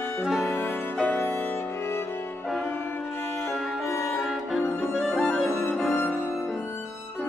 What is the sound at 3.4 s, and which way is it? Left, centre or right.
Music, centre.